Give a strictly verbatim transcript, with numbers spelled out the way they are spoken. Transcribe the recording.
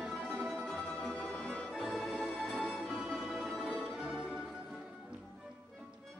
(no speech)